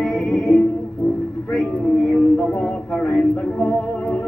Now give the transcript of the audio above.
Bring in the water and the coal.